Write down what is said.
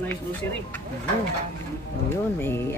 Nice grocery. Ayun, may